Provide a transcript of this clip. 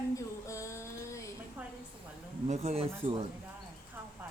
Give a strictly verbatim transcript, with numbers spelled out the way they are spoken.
อยู่เอ่ย ไม่ค่อยได้สวดเลย ไม่ค่อยได้สวด ไม่ได้เข้าไป